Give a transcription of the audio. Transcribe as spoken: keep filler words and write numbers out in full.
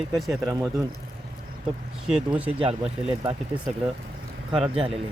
Acre क्षेत्रामधून तो शे दोनशे झाड बसलेले आहेत, बाकी ते सगळं खराब झालेले आहे.